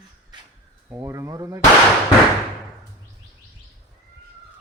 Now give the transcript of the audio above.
ഓരോന്നോരോന്നായിട്ട്.